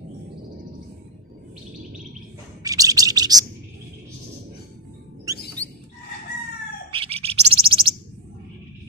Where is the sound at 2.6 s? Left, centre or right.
Centre.